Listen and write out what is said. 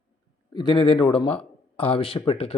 ഇതിന് ഇതിന്റെ ഉടമ ആവശ്യപ്പെട്ടിട്ട്.